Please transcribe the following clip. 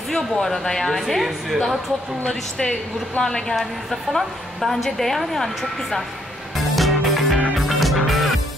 Yazıyor bu arada yani. Yazıyor. Daha toplular işte gruplarla geldiğinizde falan bence değer yani, çok güzel.